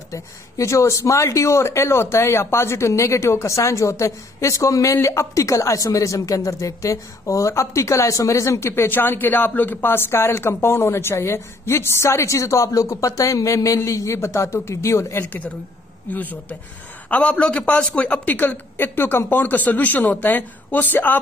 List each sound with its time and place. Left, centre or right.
0.1 s speech: left
16.1 s a man's voice: left